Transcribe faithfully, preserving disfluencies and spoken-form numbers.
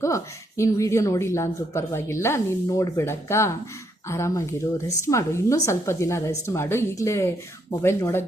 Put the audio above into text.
ನೀನು ವೀಡಿಯೋ ನೋಡಿಲ್ಲ ಅಂದರೂ ಪರವಾಗಿಲ್ಲ, ನೀನು ನೋಡಬೇಡಕ್ಕ, ಆರಾಮಾಗಿರು, ರೆಸ್ಟ್ ಮಾಡು, ಇನ್ನೂ ಸ್ವಲ್ಪ ದಿನ ರೆಸ್ಟ್ ಮಾಡು. ಈಗಲೇ ಮೊಬೈಲ್ ನೋಡೋಕ್ಕೆ.